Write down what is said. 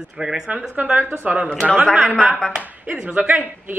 Regresan de esconder el tesoro, nos dan el mapa. Y decimos, ok. Y